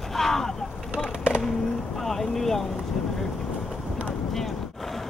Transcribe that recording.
Ah, that fucking... I knew that one was gonna hurt. God damn.